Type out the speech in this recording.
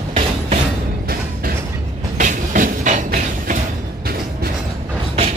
(no speech)